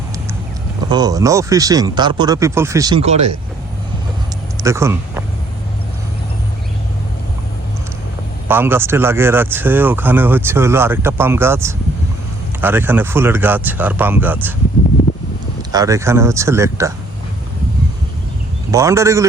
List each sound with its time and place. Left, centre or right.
0.9 s speech: centre
4.5 s speech: centre
8.4 s speech: centre
15.7 s speech: centre
18.7 s speech: centre